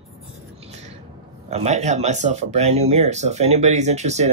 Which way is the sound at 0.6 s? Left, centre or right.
Right.